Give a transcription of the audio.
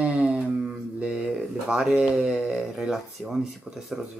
Le varie relazioni si potessero sviluppare.